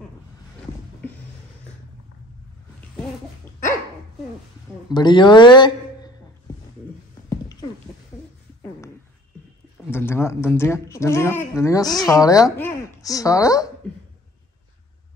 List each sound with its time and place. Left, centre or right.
4.9 s speech: centre
9.8 s speech: centre